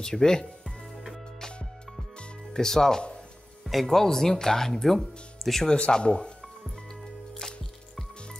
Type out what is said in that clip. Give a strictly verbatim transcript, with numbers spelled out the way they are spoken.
Ver. Pessoal, é igualzinho carne, viu? Deixa eu ver o sabor.